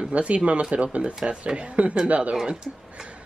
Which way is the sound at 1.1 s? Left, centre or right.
Centre.